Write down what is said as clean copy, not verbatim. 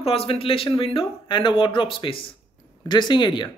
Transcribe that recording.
Cross ventilation window and a wardrobe space. Dressing area.